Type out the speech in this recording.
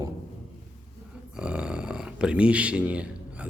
Приміщенні.